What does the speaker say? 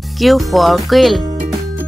Q for quill.